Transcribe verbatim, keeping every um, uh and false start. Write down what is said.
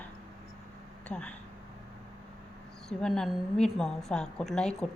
ค่ะ ศิวนันท์มีดหมอฝากกดไลค์กด